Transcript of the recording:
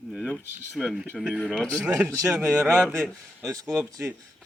Ні, я член вченої ради. Член вченої ради. Ось хлопці.